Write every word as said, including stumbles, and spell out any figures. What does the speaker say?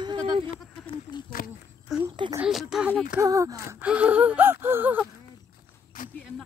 Ang tagal talaga. P M na.